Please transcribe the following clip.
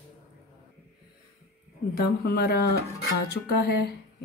दम हमारा आ चुका है।